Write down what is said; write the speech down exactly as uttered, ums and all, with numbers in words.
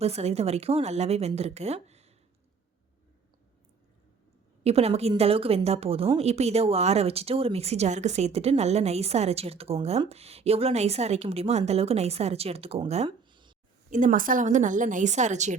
முப்பது சதவீதம் வரைக்கும் நல்லாவே வெந்திருக்கு. இப்போ நமக்கு இந்த அளவுக்கு வெந்தால் போதும். இப்போ இதை ஆற வச்சுட்டு ஒரு மிக்சி ஜாருக்கு சேர்த்துட்டு நல்லா நைஸாக அரைச்சி எடுத்துக்கோங்க. எவ்வளோ நைஸாக அரைக்க முடியுமோ அந்த அளவுக்கு நைஸாக அரைச்சி எடுத்துக்கோங்க. இந்த மசாலா வந்து நல்லா நைஸாக அரைச்சி.